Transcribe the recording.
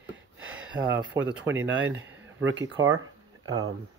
For the 29 rookie car.